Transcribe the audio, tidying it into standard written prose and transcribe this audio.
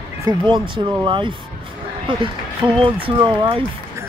For once in her life. For once in her life.